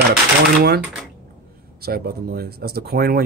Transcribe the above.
Got a coin one. Sorry about the noise. That's the coin one.